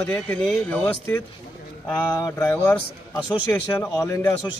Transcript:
मध्ये त्यांनी व्यवस्थित drivers association, all India association.